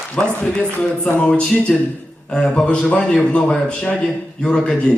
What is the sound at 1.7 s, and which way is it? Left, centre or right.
Speech, centre.